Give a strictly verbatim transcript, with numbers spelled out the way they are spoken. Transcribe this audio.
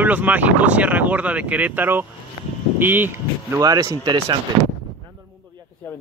Pueblos mágicos, Sierra Gorda de Querétaro y lugares interesantes.